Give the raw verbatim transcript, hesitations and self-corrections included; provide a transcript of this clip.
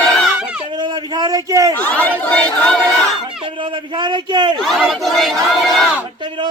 சட்டவிரோத விகாரைக்கு, சட்டவிரோத விகாரைக்கு, சட்டவிரோத.